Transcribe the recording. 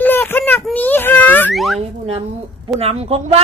แหลกขนาดนี้ฮะ เป็นห่วงให้ผู้นำของบ้าน